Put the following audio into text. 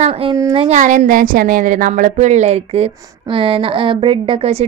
ഇന്ന് ഞാൻ എന്താണെന്ന് വെച്ചാൽ നമ്മൾ പിള്ളേർക്ക് ബ്രെഡൊക്കെ വെച്ചിട്ട്.